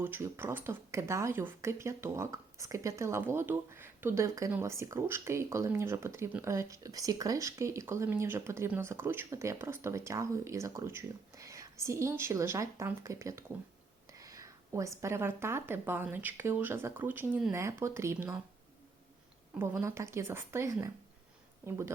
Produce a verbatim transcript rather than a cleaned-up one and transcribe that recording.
Просто вкидаю в кип'яток, скип'ятила воду, туди вкинула всі кружки, і коли мені вже потрібно, всі кришки, і коли мені вже потрібно закручувати, я просто витягую і закручую. Всі інші лежать там в кип'ятку. Ось, перевертати баночки вже закручені не потрібно, бо воно так і застигне і буде.